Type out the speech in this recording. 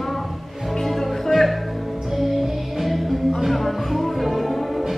Puis dos creux. Encore un coup, le rond.